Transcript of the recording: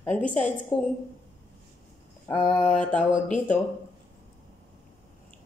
And besides, kung tawag dito,